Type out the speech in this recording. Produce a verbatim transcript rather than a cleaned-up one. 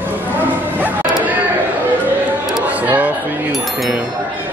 It's all for you, Kim.